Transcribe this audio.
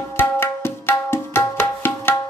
(no speech)